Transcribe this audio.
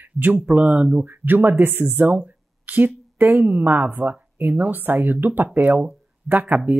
De um plano, de uma decisão que teimava em não sair do papel, da cabeça.